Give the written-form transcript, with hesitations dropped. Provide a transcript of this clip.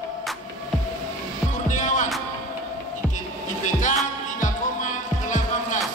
Kurniawan, IPK 3,18.